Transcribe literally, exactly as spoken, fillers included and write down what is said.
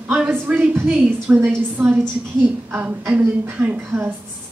I was really pleased when they decided to keep um, Emmeline Pankhurst's.